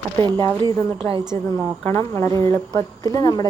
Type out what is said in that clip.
അപ്പോൾ എല്ലാവരും ഇതൊന്ന് ട്രൈ ചെയ്ത് നോക്കണം. വളരെ എളുപ്പത്തിൽ നമ്മുടെ